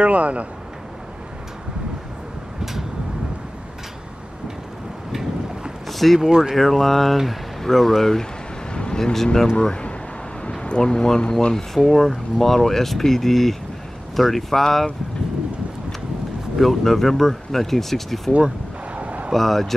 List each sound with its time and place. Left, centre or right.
0.0 s speech: right
5.9 s a sound: centre
6.1 s speech: centre
6.5 s speech: centre
9.6 s speech: left
11.5 s speech: centre
16.5 s speech: centre
18.9 s a sound: right
19.3 s speech: centre